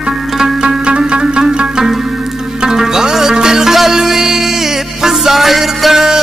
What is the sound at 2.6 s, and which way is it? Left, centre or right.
Music, centre.